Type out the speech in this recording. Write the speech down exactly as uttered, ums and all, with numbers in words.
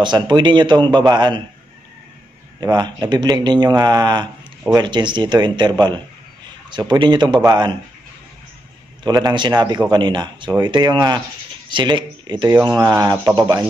Pwede nyo itong babaan. Diba? Nagbi-blink din yung uh, oil change dito, interval. So pwede nyo itong babaan. Tulad ng sinabi ko kanina. So ito yung uh, select, ito yung uh, pababaan.